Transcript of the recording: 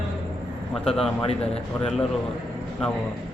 ಮತದಾನ ಮಾಡಿದ್ದಾರೆ. ಅವರೆಲ್ಲರೂ ನಾವು.